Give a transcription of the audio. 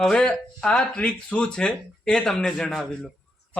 હવે આ ટ્રીક શું છે એ તમને જણાવી લો.